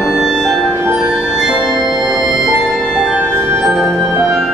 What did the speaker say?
(no speech)